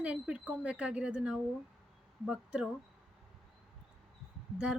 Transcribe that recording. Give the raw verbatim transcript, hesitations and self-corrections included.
ನೆನ್ಪಿಟ್ಕೊಬೇಕಾಗಿರೋದು ನಾವು ಭಕ್ತರು ಧರ್ಮ.